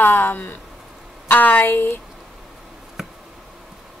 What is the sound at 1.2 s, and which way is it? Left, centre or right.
Speech, left.